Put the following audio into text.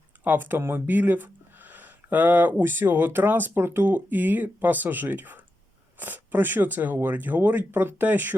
автомобілів, усього транспорту і пасажирів. Про що це говорить? Говорить про те, що